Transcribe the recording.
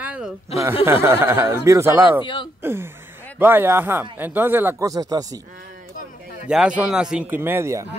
El virus salado. Vaya, ajá. Entonces la cosa está así. Ya son las 5:30.